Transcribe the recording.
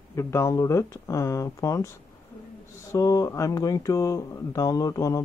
your downloaded fonts. So I'm going to download one of